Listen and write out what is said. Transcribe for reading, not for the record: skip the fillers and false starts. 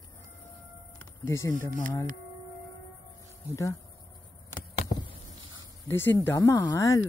Die sind da mal. Oder? Die sind da mal.